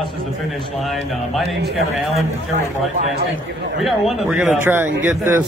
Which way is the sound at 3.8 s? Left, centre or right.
Centre.